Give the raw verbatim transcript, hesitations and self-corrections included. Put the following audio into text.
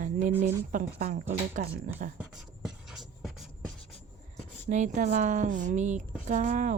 เน้นๆ ปังๆ ก็แล้วกันนะคะ ในตารางมีเก้า